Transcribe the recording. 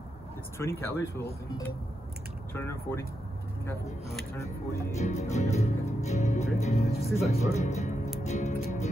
It's 20 calories for the whole thing. 240 caffeine, 240 milligrams of caffeine. Really? It just tastes like soda.